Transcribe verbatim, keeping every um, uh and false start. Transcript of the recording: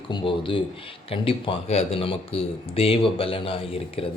இருக்கும்போது கண்டிப்பாக அது நமக்கு தேவ பலனாக இருக்கிறது.